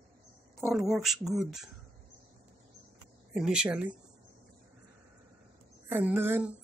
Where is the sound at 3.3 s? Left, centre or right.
Centre.